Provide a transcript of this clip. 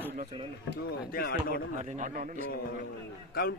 त्यो त्यहाँ। काउन्ट।